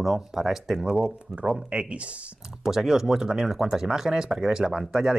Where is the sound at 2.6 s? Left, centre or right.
Centre.